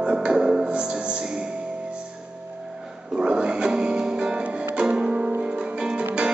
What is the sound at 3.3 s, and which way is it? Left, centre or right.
Music, centre.